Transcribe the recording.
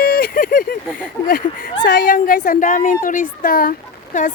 Sayang guys, ang daming turista.